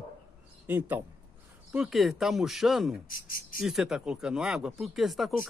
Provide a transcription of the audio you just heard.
Então, porque está murchando e você está colocando água? Porque você está colocando